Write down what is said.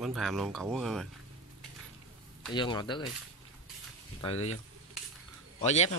Bánh phàm luôn cũ các bạn. Đi vô ngồi trước đi. Từ đi vô. Bỏ dép hả?